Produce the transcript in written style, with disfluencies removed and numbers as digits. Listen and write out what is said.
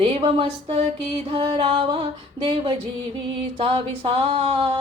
देवमस्तकी धरावा देवजीवीचा विसा.